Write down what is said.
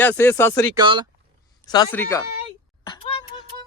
Say Sat Sri Akal. Sat Sri Akal.